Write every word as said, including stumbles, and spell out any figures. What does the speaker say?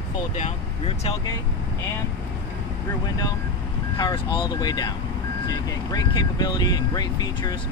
Fold down rear tailgate and rear window powers all the way down. So you get great capability and great features.